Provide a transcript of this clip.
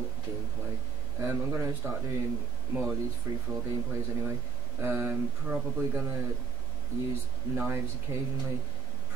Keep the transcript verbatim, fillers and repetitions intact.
Gameplay. Um, I'm gonna start doing more of these free-for-all gameplays anyway. Um, probably gonna use knives occasionally.